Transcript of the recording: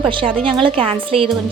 പക്ഷേ അത് ഞങ്ങൾ ക്യാൻസൽ ചെയ്തു.